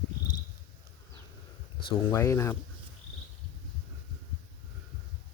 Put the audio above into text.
สูงไว้นะครับ